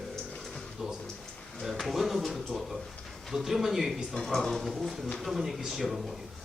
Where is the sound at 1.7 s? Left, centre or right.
Centre.